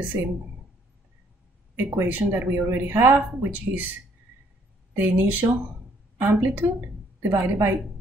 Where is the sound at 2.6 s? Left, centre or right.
Right.